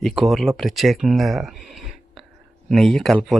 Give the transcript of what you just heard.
ఈ కూరలో ప్రత్యేకంగా నెయ్యి కలప.